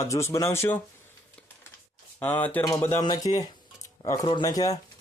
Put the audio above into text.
Juice બનાવશું. હા, અત્યારમાં બદામ નાખી, અખરોટ નાખ્યા.